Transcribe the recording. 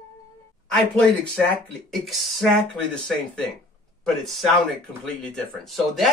I played exactly the same thing, but it sounded completely different. So that